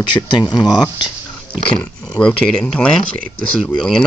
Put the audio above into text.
Thing unlocked. You can rotate it into landscape. This is really annoying.